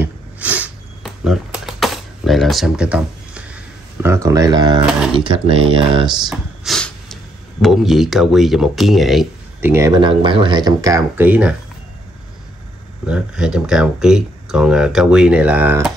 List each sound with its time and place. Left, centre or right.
0.0 s a sound: centre
5.1 s speech: centre
6.3 s snort: centre
7.6 s speech: centre
13.0 s speech: centre